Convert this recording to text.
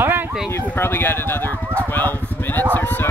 All right, thank you. You've probably got another 12 minutes or so.